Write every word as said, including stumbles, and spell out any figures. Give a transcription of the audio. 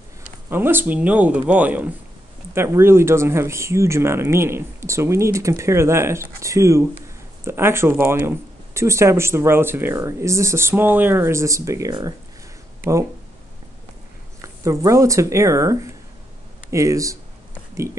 Unless we know the volume, that really doesn't have a huge amount of meaning. So we need to compare that to the actual volume to establish the relative error. Is this a small error or is this a big error? Well, the relative error is the